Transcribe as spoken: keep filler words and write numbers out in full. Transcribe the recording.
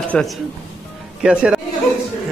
अच्छा अच्छा, कैसे?